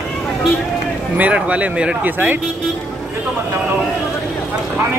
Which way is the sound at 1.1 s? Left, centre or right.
Centre.